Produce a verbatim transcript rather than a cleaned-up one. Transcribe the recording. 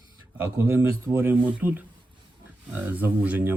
А коли ми створюємо тут е, завуження.